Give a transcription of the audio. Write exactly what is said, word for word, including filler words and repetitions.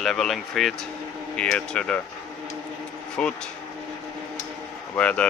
Leveling feet here to the foot where the